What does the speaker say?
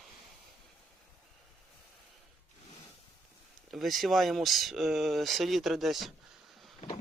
Висіваємо селітри десь.